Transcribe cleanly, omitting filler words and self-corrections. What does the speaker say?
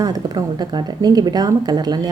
அதுக்கப்புறம் உங்கள்கிட்ட காட்டுறேன். நீங்கள் விடாமல் கலரலாம்.